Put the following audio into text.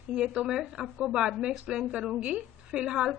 ये तो मैं आपको बाद में एक्सप्लेन करूंगी। फिलहाल।